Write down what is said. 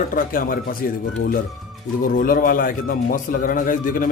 Truck है हमारे पास, ये देखो रोलर, ये देखो रोलर वाला है, कितना मस्त लग रहा है ना गाइस देखने में।